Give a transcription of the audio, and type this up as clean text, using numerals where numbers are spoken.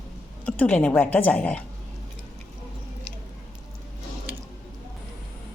তুলে নেব একটা জায়গায়।